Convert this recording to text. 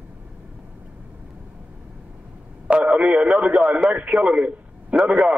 I mean, another guy, Max Kellerman, another guy.